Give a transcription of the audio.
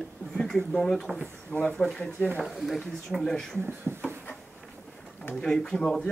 Vu que dans la foi chrétienne, la question de la chute, on dirait, est primordiale.